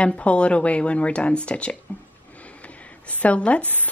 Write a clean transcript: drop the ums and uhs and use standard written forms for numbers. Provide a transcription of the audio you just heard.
And pull it away when we're done stitching. So let's